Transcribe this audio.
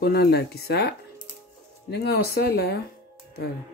Mpo nalakisa ndenge osala, tala.